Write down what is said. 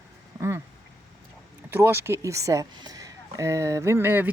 Трошки і все. Ви